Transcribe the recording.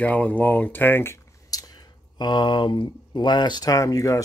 Gallon long tank. Last time you guys